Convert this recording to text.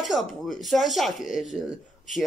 特不虽然下雪是雪。